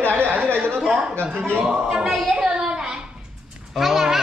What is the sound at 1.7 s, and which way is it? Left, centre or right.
Speech, centre.